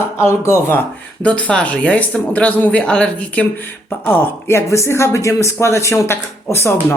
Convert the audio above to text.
Algowa do twarzy. Ja jestem, od razu mówię, alergikiem. O, jak wysycha, będziemy składać ją tak osobno.